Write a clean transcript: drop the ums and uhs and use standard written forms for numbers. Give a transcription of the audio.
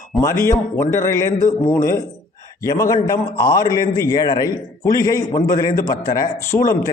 மதியம் 1:30லேருந்து 3, யமகண்டம் 6லேருந்து 7:30, குளிகை 9லேருந்து 10:30, சூலம்.